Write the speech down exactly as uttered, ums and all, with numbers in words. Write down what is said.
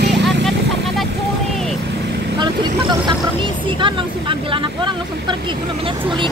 Kan disangkana culik. Kalau culik mah gak usah permisi kan, langsung ambil anak orang langsung pergi, itu namanya culik.